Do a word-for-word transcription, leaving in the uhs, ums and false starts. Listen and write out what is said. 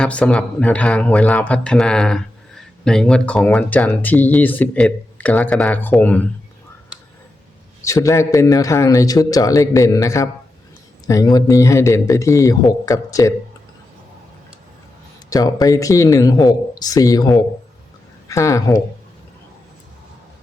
ครับสำหรับแนวทางหวยลาวพัฒนา ในงวดของวันจันทร์ที่ ยี่สิบเอ็ด กรกฎาคม ชุดแรกเป็นแนวทางในชุดเจาะเลขเด่นนะครับ ในงวดนี้ให้เด่นไปที่ หก กับ เจ็ด เจาะไปที่ หนึ่งหก สี่หก ห้าหก